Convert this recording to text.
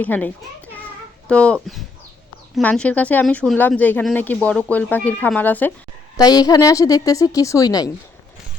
এখানে। তো মানুষের কাছে আমি শুনলাম যে এখানে নাকি বড় কোয়েল পাখির খামার আছে, তাই এখানে এসে দেখতেছি কিছুই নাই।